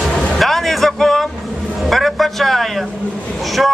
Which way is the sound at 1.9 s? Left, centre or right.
Centre.